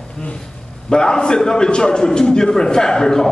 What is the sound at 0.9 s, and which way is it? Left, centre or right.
A man's voice, left.